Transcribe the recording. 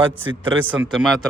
23 см.